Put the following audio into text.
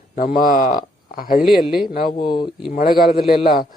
ನಮ್ಮ ಹಳ್ಳಿಯಲ್ಲಿ ನಾವು ಈ ಮಳೆಗಾಲದಲ್ಲೆಲ್ಲ.